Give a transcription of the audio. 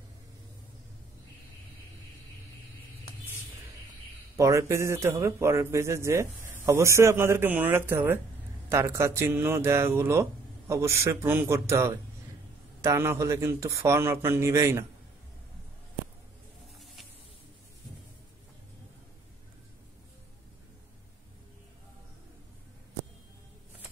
পরের পেজে যেতে হবে। পরের পেজে যে অবশ্যই আপনাদেরকে মনে রাখতে হবে তারকা চিহ্ন দেওয়াগুলো অবশ্যই পূরণ করতে হবে, তা না হলে কিন্তু ফর্ম আপনার নিবেই না।